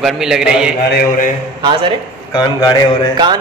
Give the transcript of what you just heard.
गर्मी लग रही है। गाढ़े हो रहे हैं। हाँ सर, कान गाढ़े हो रहे हैं। कान।